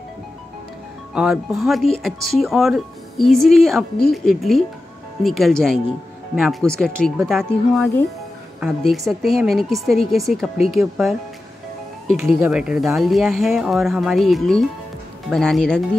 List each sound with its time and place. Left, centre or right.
1.1 s speech: centre
12.4 s speech: centre